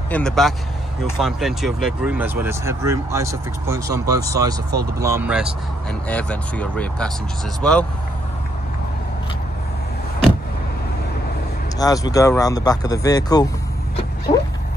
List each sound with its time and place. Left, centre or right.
0.1 s speech: centre
11.8 s speech: centre
14.3 s vehicle: centre